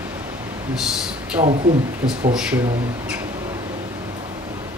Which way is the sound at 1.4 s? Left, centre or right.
Centre.